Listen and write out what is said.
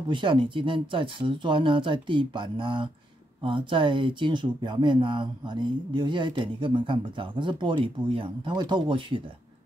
不像你今天在瓷砖啊，在地板啊，在金属表面啊，你留下一点你根本看不到。可是玻璃不一样，它会透过去的。